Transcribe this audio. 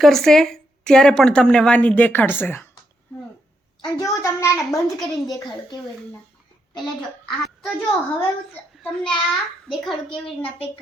કરશે ત્યારે પણ તમને વાની દેખાડશે. અને જો હું તમને આને બંધ કરીને દેખાડું કેવી રીતના. પહેલા જો આ, તો જો હવે હું તમને આ દેખાડું કેવી રીતના પેક.